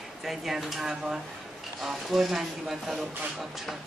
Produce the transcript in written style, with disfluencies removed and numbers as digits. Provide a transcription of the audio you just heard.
Az egyenruhával, a kormányhivatalokkal kapcsolatos.